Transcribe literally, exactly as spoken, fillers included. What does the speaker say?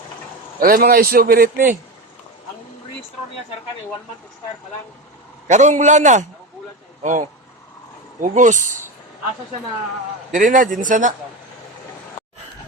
Alay mga S U V rate ni. Ang rehistro niya sir kani one month expire pa lang. Karong bulan na. Karong bulan siya. Oh. Ugos. Asa siya na Diri na, jinsa na.